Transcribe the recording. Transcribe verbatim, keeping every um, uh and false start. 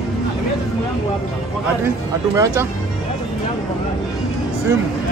Nimeacha simu yangu hapo bana. Kwa gari. Ati atumeacha Nimeacha simu yangu kwa gari. Simu.